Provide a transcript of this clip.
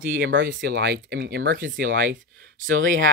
emergency light, so they have.